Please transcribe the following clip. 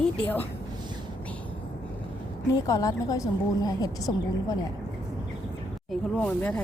นิดเดียว นี่กอรัดไม่ค่อยสมบูรณ์ค่ะ เห็ดจะสมบูรณ์ป่ะเนี่ย เห็นเขาร่วงแบบนี้ไทย